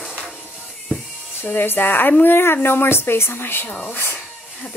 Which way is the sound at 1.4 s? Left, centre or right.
Left.